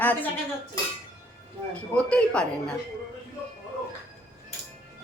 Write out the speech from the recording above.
আচ্ছা। দেখা যাচ্ছে। হতেই পারে না।